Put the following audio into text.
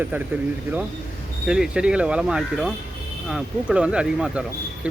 தடுத்து நிறுத்திடும். செடிகளை வளமாக ஆக்கிடும். பூக்களை வந்து அதிகமாக தரும்.